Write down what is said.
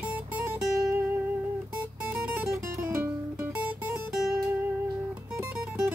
(no speech)